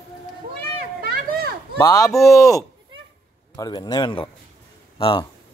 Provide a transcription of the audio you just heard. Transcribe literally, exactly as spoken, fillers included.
బాబు వాడు విన్నే వినరు.